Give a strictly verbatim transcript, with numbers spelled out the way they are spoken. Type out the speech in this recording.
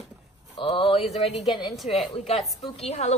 Oh, he's already getting into it. We got spooky Halloween.